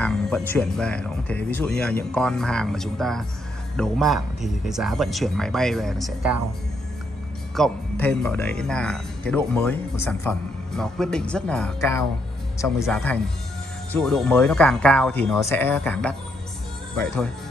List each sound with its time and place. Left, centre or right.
0.0 s speech: centre
7.5 s speech: centre